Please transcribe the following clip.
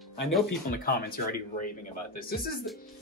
I know people in the comments are already raving about this. This is